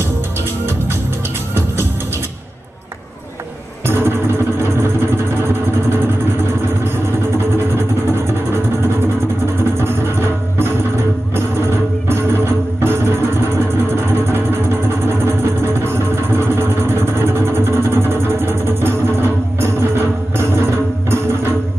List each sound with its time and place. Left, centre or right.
3.8 s music: right
7.3 s music: right
9.8 s music: right
15.0 s music: right